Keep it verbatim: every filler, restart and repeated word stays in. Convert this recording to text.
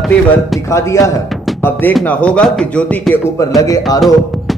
तेवर दिखा दिया है। अब देखना होगा कि ज्योति के ऊपर लगे आरोप।